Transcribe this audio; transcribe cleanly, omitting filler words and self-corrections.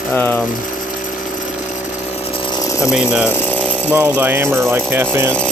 Small diameter, like half inch.